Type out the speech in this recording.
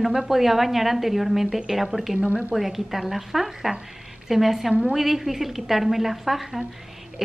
No me podía bañar anteriormente era porque no me podía quitar la faja. Se me hacía muy difícil quitarme la faja.